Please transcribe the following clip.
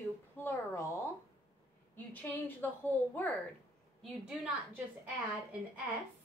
Plural, you change the whole word. You do not just add an S.